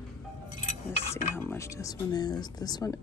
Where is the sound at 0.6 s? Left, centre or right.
Left.